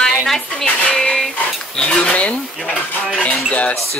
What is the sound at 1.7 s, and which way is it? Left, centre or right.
Cutlery, centre.